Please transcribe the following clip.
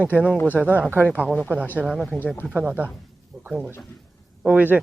되는 곳에서 앙카링 박아놓고 낚시를 하면 굉장히 불편하다. 뭐 그런 거죠. 그리고 이제.